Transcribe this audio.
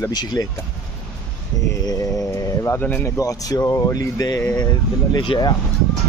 La bicicletta. E vado nel negozio lì della Legea.